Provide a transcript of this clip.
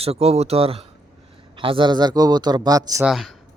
কবুতর, হাজার হাজার কবুতর বাচ্চা।